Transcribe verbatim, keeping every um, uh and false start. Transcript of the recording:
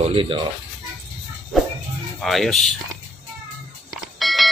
Solid, oh. Ayos.